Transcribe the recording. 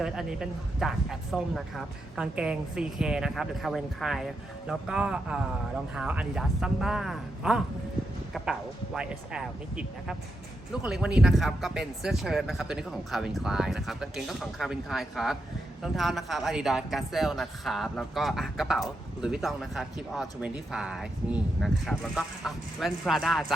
อันนี้เป็นจากแอปส้มนะครับ กางเกง CK นะครับ หรือ Calvin Klein แล้วก็ รองเท้า Adidas Samba อ๋อกระเป๋า YSL นิกินะครับ ลุคของเล็กวันนี้นะครับก็เป็นเสื้อเชิ้ตนะครับตัวนี้ก็ของ Calvin Klein นะครับกางเกงก็ของ Calvin Klein ครับรองเท้านะครับ Adidas Gazelle นะครับแล้วก็อ่ะกระเป๋า Louis Vuitton นะครับ Keep All 25 นี่นะครับแล้วก็อ่ะแว่น Prada จ้ะ.